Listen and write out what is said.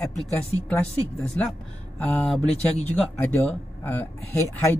Aplikasi Klasik tak silap. Boleh cari juga ada.